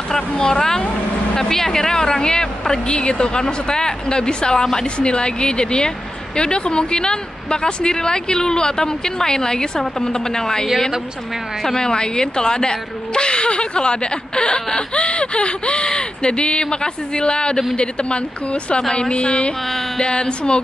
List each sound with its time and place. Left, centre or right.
0.1 s a woman's voice: centre